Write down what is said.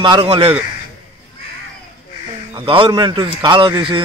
మార్గం లేదు. గవర్నమెంట్ కాలువ తీసి.